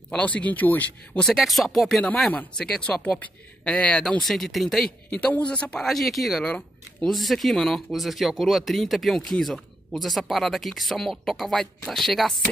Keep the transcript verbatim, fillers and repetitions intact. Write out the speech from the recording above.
Falar o seguinte hoje. Você quer que sua pop anda mais, mano? Você quer que sua pop é, dá um cento e trinta aí? Então usa essa paradinha aqui, galera. Usa isso aqui, mano, ó. Usa aqui, ó. Coroa trinta, peão quinze, ó. Usa essa parada aqui que sua motoca vai tá, chegar a